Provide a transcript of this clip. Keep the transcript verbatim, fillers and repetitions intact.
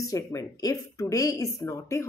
Statement, if today is not a